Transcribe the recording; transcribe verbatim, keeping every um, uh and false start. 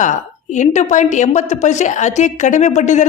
ಎಂಟು ಪಾಯಿಂಟ್ ಎಂಬತ್ತು ಪೈಸೆ ಅತಿ ಕಡಿಮೆ ಬಡ್ಡಿ ದರ.